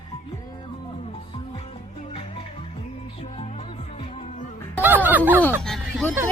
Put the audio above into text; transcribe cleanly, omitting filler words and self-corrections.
గుర్తు.